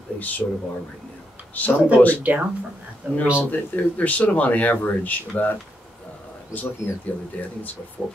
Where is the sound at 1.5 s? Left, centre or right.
Left.